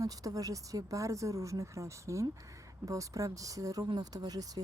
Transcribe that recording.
W towarzystwie bardzo różnych roślin, bo sprawdzi się zarówno w towarzystwie